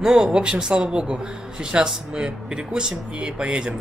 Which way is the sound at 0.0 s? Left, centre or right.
Centre.